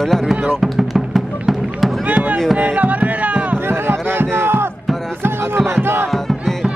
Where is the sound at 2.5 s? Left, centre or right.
Right.